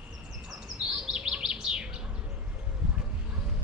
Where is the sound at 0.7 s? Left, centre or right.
Centre.